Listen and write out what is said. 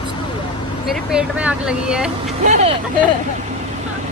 मेरे पेट में आग लगी है।